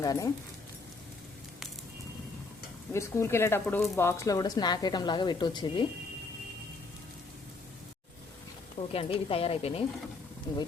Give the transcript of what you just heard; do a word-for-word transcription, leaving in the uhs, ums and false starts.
కానీ మీరు స్కూల్కి వెళ్ళేటప్పుడు బాక్స్లో కూడా స్నాక్ ఐటమ్ లాగా పెట్టవచ్చు ఇది. ఓకే అండి, ఇవి తయారైపోయినాయి. ఇంకో.